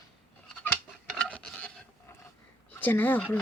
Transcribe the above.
있잖아요.